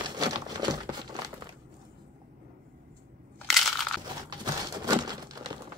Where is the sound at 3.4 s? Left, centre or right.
Centre.